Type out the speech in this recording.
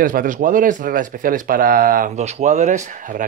Para tres jugadores, reglas especiales para dos jugadores. Habrá